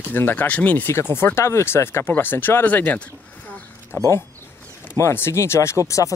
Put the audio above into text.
Aqui dentro da caixa, Mini, fica confortável, que você vai ficar por bastante horas aí dentro. Tá bom? Mano, seguinte, eu acho que eu vou precisar fazer